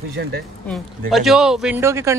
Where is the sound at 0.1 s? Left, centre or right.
Right.